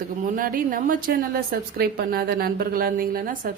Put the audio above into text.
முன்னாடி நம்ம சேனலை சப்ஸ்கிரைப் பண்ணாத நண்பர்களாக இருந்தீங்கன்னா.